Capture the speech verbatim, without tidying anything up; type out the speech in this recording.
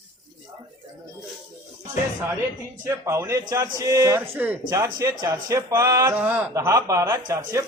साडेतीनशे, पावणे चारशे. चारशे. चारशे, चारशे पाच. दहा. दहा, बारा, चारशे.